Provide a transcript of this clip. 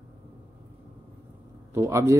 तो अब ये